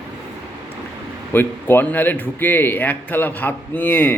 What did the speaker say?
ওই কর্নারে ঢুকে এক থালা ভাত নিয়ে।